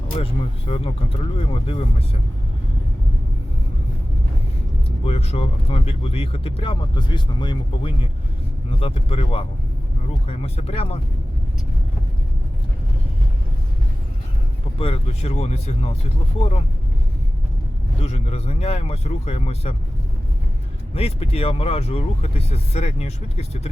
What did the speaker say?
Але ж ми все одно контролюємо, дивимося. Бо якщо автомобіль буде їхати прямо, то, звісно, ми йому повинні надати перевагу. Рухаємося прямо. Попереду червоний сигнал світлофору. Дуже не розганяємось, рухаємося. На іспиті я вам раджу рухатися з середньою швидкістю.